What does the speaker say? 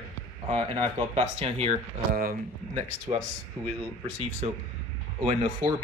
And I've got Bastien here next to us who will receive. So when a 4B.